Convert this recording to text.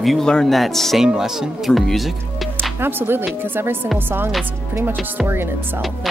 Have you learned that same lesson through music? Absolutely, because every single song is pretty much a story in itself.